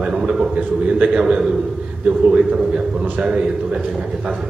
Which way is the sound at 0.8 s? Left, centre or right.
Right.